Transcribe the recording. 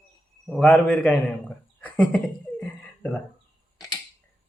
वार बीर काय नाही आमका. चला.